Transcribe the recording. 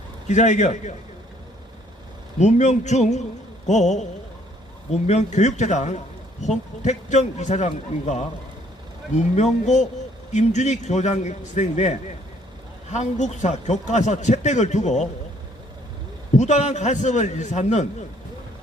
기자회견. 문명중고 문명교육재단 홍택정 이사장님과 문명고 임준희 교장 선생님의 한국사 교과서 채택을 두고 부당한 간섭을 일삼는.